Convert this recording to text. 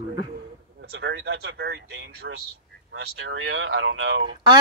That's a very dangerous rest area. I don't know.